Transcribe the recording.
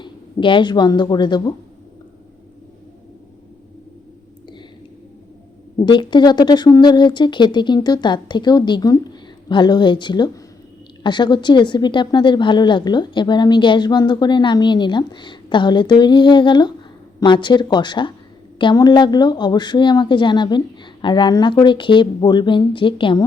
Gas বন্ধ করে দেবো। দেখতে যতটা সুন্দর হয়েছে খেতে কিন্তু তার থেকেও দ্বিগুণ ভালো হয়েছিল। আশা করছি রেসিপিটা আপনাদের ভালো লাগলো। এবার আমি গ্যাস বন্ধ করে নামিয়ে নিলাম। তাহলে তৈরি হয়ে গেল মাছের কষা। কেমন লাগলো অবশ্যই আমাকে জানাবেন, আর রান্না করে খেয়ে বলবেন যে কেমন।